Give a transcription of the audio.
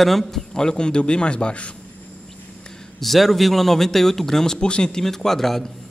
Cerâmico, olha como deu bem mais baixo. 0,98 gramas por centímetro quadrado.